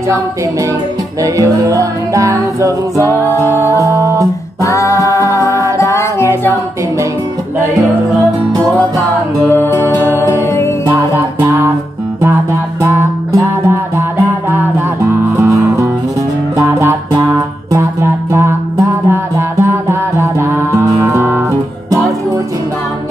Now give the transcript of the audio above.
Trong tim mình lời yêu thương đang rực rỡ. Ta đã nghe trong tim mình lời yêu thương của con người. Da da da da da da da da da da da da da da da da da da da da da da da da da da. Có chú chim non.